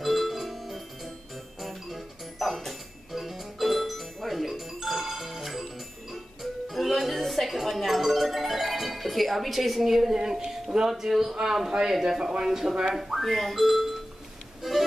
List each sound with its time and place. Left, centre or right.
0.0 s music: centre
10.1 s a man's voice: right
12.9 s speech: centre
14.6 s music: centre